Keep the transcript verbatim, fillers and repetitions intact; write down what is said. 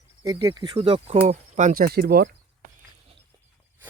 এটি একটি সুদক্ষ পান চাষির বর।